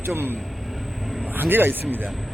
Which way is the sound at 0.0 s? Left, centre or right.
Right.